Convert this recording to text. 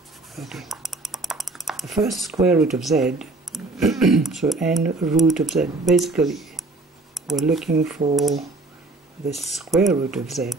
Okay, the first square root of z, so n root of z, basically we're looking for the square root of z.